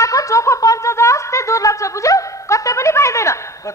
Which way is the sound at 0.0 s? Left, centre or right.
Left.